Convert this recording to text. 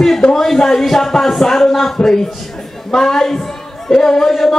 Pidões aí já passaram na frente, mas eu hoje eu não.